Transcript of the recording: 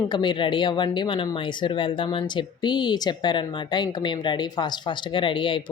ఇంకా మీరు రెడీ అవ్వండి, మనం మైసూర్ వెళ్దామని చెప్పి చెప్పారనమాట. ఇంకా మేము ఫాస్ట్గా రెడీ అయిపోయి.